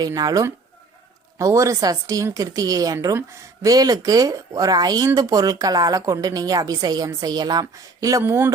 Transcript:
அப்படின்னாலும் ஒவ்வொரு சஷ்டியும் கிருத்திகை என்றும் வேலுக்கு ஒரு 5 பொருட்களால் கொண்டு நீங்கள் அபிஷேகம் செய்யலாம். இல்லை 3